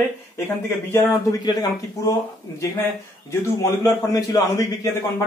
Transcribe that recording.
এখান থেকে বিজারণ অর্ধ বিক্রিয়াটাকে আমি কি পুরো যেখানে যেহেতু মলিকুলার ফর্মে ছিল আণবিক বিক্রিয়াতে কনভার্ট।